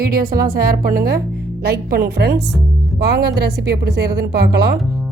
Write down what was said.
Videos எல்லாம் share பண்ணுங்கள், like பண்ணுங்கள் ஃப்ரெண்ட்ஸ். வாங்க அந்த ரெசிபி எப்படி செய்கிறதுன்னு பார்க்கலாம்.